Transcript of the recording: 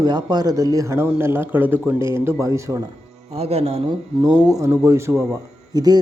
ವ್ಯಾಪಾರದಲ್ಲಿ ಹಣವನ್ನೆಲ್ಲ ಕಳೆದುಕೊಂಡೆ ಎಂದು ಭಾವಿಸೋಣ. ಆಗ ನಾನು ನೋವು ಅನುಭವಿಸುವವ. ಇದೇ.